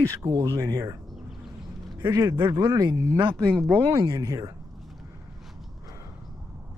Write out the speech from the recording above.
Schools in here. There's literally nothing rolling in here.